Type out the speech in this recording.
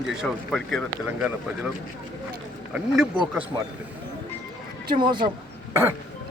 చేశావు. ఇప్పటికైనా తెలంగాణ ప్రజలకు అన్ని బోకస్ మాటలే, పచ్చి మోసం.